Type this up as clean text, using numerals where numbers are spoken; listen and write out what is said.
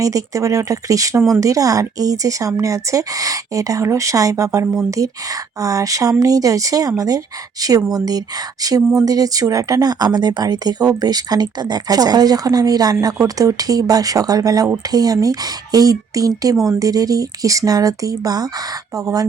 দেখতে পেলে ওটা কৃষ্ণ মন্দির, আর এই যে সামনে আছে এটা হলো সাই বাবার মন্দির, আর সামনেই রয়েছে আমাদের শিব মন্দির। শিব মন্দিরের চূড়াটা না আমাদের বাড়ি থেকেও বেশ খানিকটা দেখা যায়। সকালে যখন আমি রান্না করতে উঠি বা সকালবেলা উঠেই আমি এই তিনটে মন্দিরেরই কৃষ্ণারতি বা ভগবান।